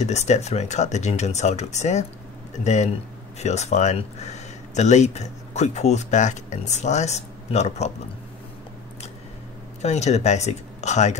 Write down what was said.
To the step through and cut, the Jinjun Saljukse, then feels fine. The leap, quick pulls back and slice, not a problem. Going to the basic high